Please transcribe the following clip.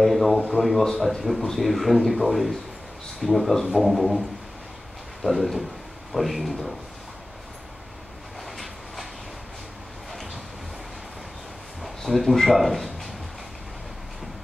Eidavau pro juos atvipusiais žandikauliais, spyniukas bum bum, tada tik pažindavau. Svetimšalis.